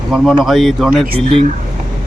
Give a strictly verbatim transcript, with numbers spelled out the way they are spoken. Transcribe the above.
আমার মনে হয় এই ধরনের বিল্ডিং।